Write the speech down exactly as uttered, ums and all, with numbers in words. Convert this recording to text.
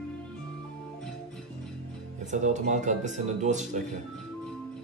Jetzt hat der Automat gerade ein bisschen eine Durststrecke.